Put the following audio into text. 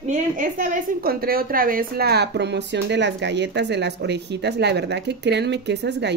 Miren, esta vez encontré otra vez la promoción de las galletas de las orejitas. La verdad que créanme que esas galletas